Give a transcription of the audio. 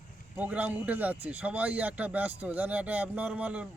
Programme উঠে যাচ্ছে, সবাই একটা ব্যস্ত, যেন একটা অ্যাবনর্মাল।